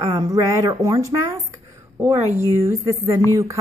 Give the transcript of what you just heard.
red or orange mask, or I use, this is a new